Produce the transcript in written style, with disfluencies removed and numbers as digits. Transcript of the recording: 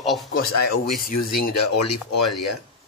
Of course, I always using the olive oil, yeah.